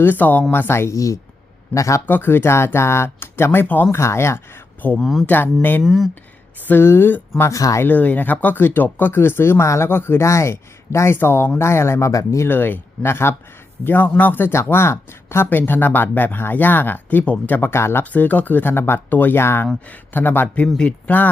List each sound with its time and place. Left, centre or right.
0.0 s speech: left
2.0 s speech: left
4.9 s speech: centre
5.2 s speech: left
5.8 s speech: centre
6.7 s speech: left
7.5 s speech: left
7.8 s speech: left
12.5 s speech: left
18.0 s speech: centre